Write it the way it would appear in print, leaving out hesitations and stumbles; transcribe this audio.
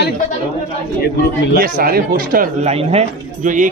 ये ग्रुप ये सारे हॉस्टल लाइन है जो एक।